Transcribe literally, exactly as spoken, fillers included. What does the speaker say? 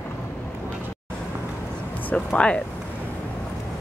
So quiet.